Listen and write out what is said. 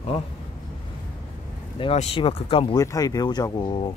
어? 내가 씨발 그깟 무에타이 배우자고.